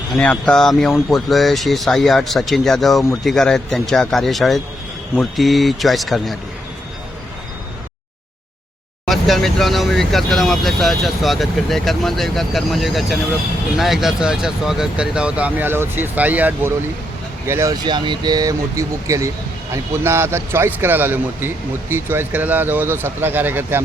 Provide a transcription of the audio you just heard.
आणि आता आम्ही येऊन पोचलो आहे श्री साई आर्ट, सचिन जाधव मूर्तिकार आहेत, त्यांच्या कार्यशाळेत मूर्ती चॉईस करण्यासाठी. नमस्कार मित्रांनो, मी विकास कदम आपल्या सहर्ष स्वागत करीत आहे. कर्मांचा विकास, कर्मांचा विकास चॅनलवर पुन्हा एकदा सहर्ष स्वागत करीत आहोत. आम्ही आलो आहोत श्री साई आर्ट, बोरिवली. गेल्या वर्षी आम्ही इथे मूर्ती बुक केली आणि पुन्हा आता चॉईस करायला आलो. मूर्ती चॉईस करायला जवळजवळ 17 कार्यकर्ते.